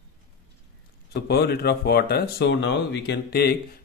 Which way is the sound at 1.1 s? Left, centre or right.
Left.